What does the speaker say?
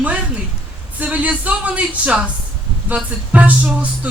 Мирний, цивілізований час 21 століття.